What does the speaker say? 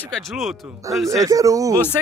Ficar de luto? Dá licença. Eu quero um. Você